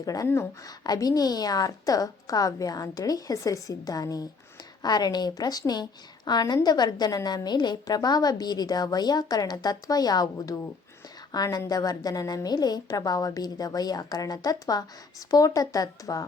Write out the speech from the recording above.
ಗಳನ್ನು ಅಭಿನಯಾರ್ಥ ಕಾವ್ಯ ಅಂತೇಳಿ ಹೆಸರಿಸಿದ್ದಾನೆ. ಆರನೇ ಪ್ರಶ್ನೆ, ಆನಂದವರ್ಧನನ ಮೇಲೆ ಪ್ರಭಾವ ಬೀರಿದ ವೈಯಾಕರಣ ತತ್ವ ಯಾವುದು? ಆನಂದವರ್ಧನನ ಮೇಲೆ ಪ್ರಭಾವ ಬೀರಿದ ವೈಯಾಕರಣ ತತ್ವ ಸ್ಫೋಟ ತತ್ವ.